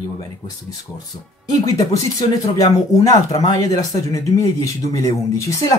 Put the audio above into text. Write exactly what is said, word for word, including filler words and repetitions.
Va bene questo discorso. In quinta posizione troviamo un'altra maglia della stagione duemiladieci duemilaundici. Se la